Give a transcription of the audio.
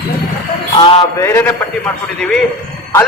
ಬೇರೆನೆ ಪಟ್ಟಿ ಮಾಡ್ಕೊಂಡಿದ್ದೀವಿ. ಅಲ್ಲಿ.